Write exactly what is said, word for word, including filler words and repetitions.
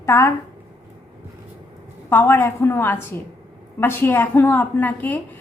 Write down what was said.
তার পাওয়ার এখনও আছে বা সে এখনও আপনাকে।